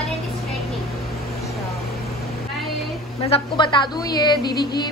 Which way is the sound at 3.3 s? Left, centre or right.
Centre.